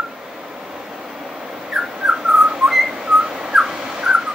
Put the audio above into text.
(no speech)